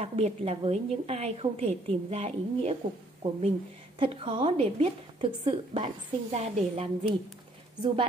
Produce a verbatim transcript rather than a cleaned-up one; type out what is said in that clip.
Đặc biệt là với những ai không thể tìm ra ý nghĩa của, của mình, thật khó để biết thực sự bạn sinh ra để làm gì. Dù bạn